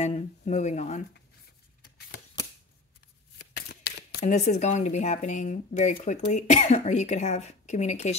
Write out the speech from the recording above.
And moving on. And this is going to be happening very quickly, or you could have communication.